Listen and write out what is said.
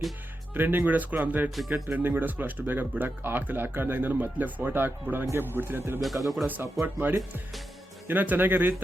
Trending ವಿಡಿಯೋಸ್ಗಳು ಅಂದರೆ cricket trending ವಿಡಿಯೋಸ್ಗಳು ಅಷ್ಟು ಬೇಗ ಬಿಡೋಕೆ ಆಗ್ತಿಲ್ಲ. ಆ ಕಾರಣದಿಂದ ನಾನು ಮೊದಲೇ ಫೋಟೋ ಹಾಕ್ಬಿಡೋಂಗೆ ಬಿಡ್ತೀನಿ ಅಂತ ಹೇಳ್ಬೇಕು. ಅದು ಕೂಡ ಸಪೋರ್ಟ್ ಮಾಡಿ, ಏನೋ ಚೆನ್ನಾಗಿ ರೀಚ್.